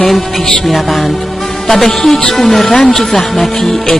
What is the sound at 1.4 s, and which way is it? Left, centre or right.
Music, centre.